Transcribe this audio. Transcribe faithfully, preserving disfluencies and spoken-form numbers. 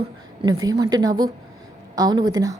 నువ్వేమంటున్నావు? అవును వదిన.